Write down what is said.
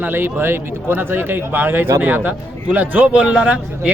कोणालाही भय भीती कोणाचाही काही बाळगायचं नाही. आता तुला जो बोलला ना.